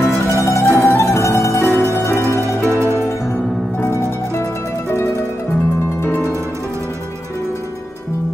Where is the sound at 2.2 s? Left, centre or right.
Right.